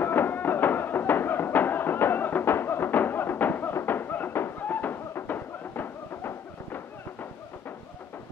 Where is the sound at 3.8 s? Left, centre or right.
Left.